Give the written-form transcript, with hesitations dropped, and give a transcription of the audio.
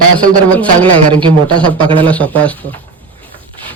असेल तर मग चांगला आहे, कारण की मोठा साप पकडायला सोपा असतो.